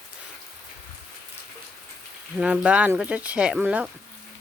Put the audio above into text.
หน้าบ้านก็จะแฉะมาแล้ว